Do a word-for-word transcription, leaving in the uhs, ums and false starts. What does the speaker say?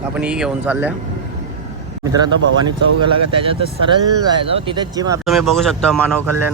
आपण ही घेऊन चालल्या. मित्रांनो, भवानी चौक गेला का त्याच्यात सरळ जायचं, तिथे जिम. तुम्ही बघू शकता मानव कल्याण.